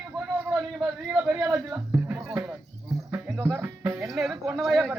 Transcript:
குறுக்க வரக்கூடாது. நீங்க தான் பெரிய ஆளாச்சுல. எங்க உட்கார்? என்ன எது கொண்டவாயா?